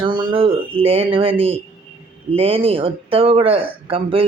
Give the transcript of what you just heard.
లేని ఉత్తమ కంపిల్.